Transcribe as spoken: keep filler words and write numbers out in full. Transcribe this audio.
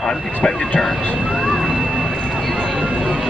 Unexpected turns.